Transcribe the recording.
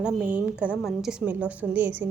Main కదా, మంచి smell వస్తుంది వేసిన.